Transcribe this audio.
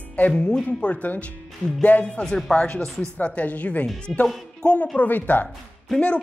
É muito importante e deve fazer parte da sua estratégia de vendas. Então, como aproveitar? Primeiro